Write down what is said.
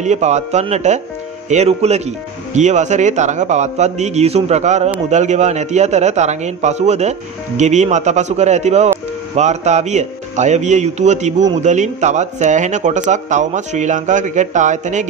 පවත්වන්නට එය රුකුලකි. ගිය වසරේ තරඟ පවත්වද්දී ගිවිසුම් ප්‍රකාරව මුදල් ගෙවා නැති අතර තරඟයෙන් පසුවද ගෙවීම් අතපසු කර ඇති බව වාර්තා විය. අයවිය යුතුව තිබූ මුදලින් තවත් සෑහෙන කොටසක් තවමත් ශ්‍රී ලංකා ක්‍රිකට් ආයතනය.